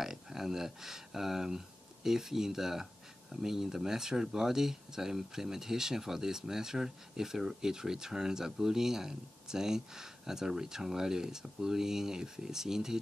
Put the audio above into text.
And if in the method body, the implementation for this method, if it returns a boolean, and then the return value is a boolean. If it's integer,